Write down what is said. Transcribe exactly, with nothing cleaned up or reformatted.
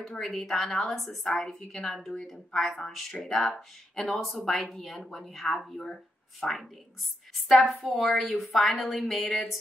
Data analysis side if you cannot do it in Python straight up, and also by the end when you have your findings. Step four, you finally made it.